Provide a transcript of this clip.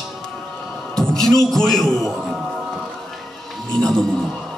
時の声を上げる。皆の者。